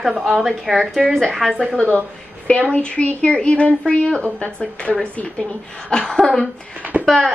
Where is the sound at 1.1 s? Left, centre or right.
Centre.